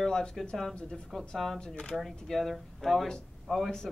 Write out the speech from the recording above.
Life's good times and difficult times and your journey together. Always, always.